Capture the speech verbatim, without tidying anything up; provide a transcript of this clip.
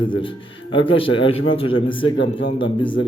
Arkadaşlar, Ercüment Hocam Instagram kanalından bizlere